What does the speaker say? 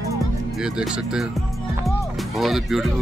ये देख सकते हैं, बहुत ही ब्यूटीफुल।